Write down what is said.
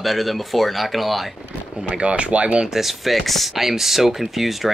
Better than before, not gonna lie. Oh my gosh, why won't this fix? I am so confused right